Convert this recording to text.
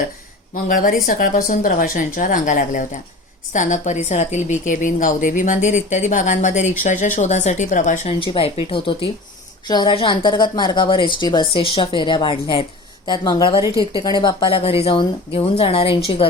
मंगळवारी सकाळपासून प्रवाशांच्या रांगा लागल्या होत्या. स्थानक परिसरातील बी केबिन, गावदेवी मंदिर इत्यादी भागांमध्ये रिक्षाच्या शोधासाठी प्रवाशांची पायपीट होत होती. शहराच्या अंतर्गत मार्गावर एसटी बसेसच्या फेऱ्या वाढल्या आहेत. त्यात मंगळवारी ठिकठिकाणी बाप्पाला घरी जाऊन घेऊन जाणाऱ्यांची गर्दी.